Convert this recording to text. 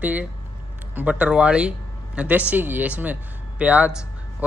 Butter वाली, देसी घी है इसमें, प्याज।